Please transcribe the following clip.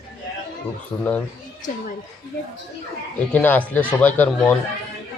খুব সুন্দর। এখানে আসলে সবাইকার মন।